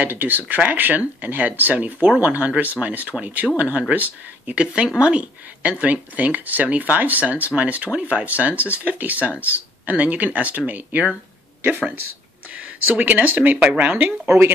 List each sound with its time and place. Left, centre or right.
0.0 s speech: right